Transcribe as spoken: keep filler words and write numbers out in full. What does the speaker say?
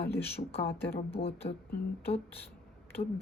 шукати роботу. Тут, тут.